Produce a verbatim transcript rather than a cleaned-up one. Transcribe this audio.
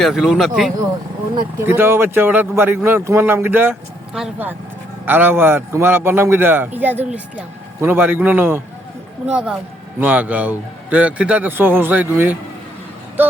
আছিল ও নাতি? ও নাতি। কিতা বাচ্চা ওটা বাড়ি কোনা? তোমার নাম কিটা? আরফাত। আরাফাত। তোমার আব্বার নাম কিটা? ইজাজুল ইসলাম। কোনো বাড়ি কোনো ন? নোয়াগাঁও। নোয়াগাঁও। তে কিতা দেখছো হোসাই তুমি? তো।